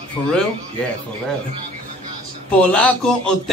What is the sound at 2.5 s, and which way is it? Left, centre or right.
Speech, centre.